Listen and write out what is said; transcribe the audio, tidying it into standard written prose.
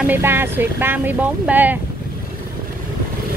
33/34B.